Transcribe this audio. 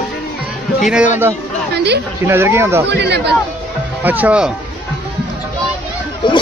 की नजर आंदा? हां जी। की नजर की आंदा? Golden temple. अच्छा।